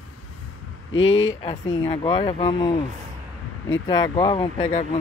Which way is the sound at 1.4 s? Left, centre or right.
Left.